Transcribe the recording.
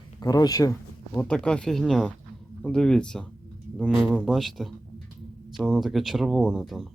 Короче, от така фігня. Ну, дивіться. Думаю, ви бачите. Це воно таке червоне там.